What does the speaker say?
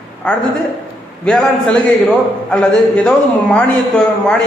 அடுத்தது வேளாண் சலுகைகளோ அல்லது ஏதாவது மானிய.